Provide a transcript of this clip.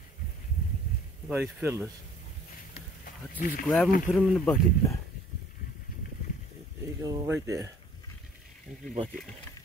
Look at all these fiddlers. I just grab them and put them in the bucket. There you go, right there. In the bucket.